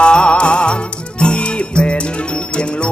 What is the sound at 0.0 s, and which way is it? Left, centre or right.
Music, left.